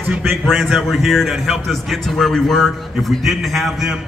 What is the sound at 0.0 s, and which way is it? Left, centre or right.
Speech, right.